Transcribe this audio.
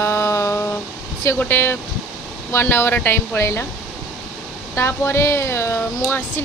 ସେ ଗୋଟେ 1 hour time ପଳେଇଲା। ତାପରେ ମୁଁ ଆସିଲି।